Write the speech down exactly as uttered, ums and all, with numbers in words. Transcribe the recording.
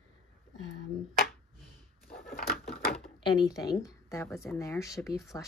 Um, anything that was in there should be flush.